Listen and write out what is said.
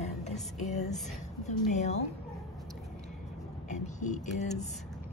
And this is the male, and he is